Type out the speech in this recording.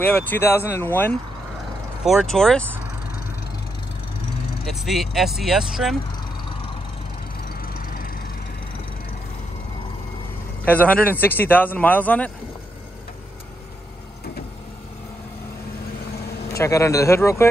We have a 2001 Ford Taurus. It's the SES trim. Has 160,000 miles on it. Check out under the hood real quick.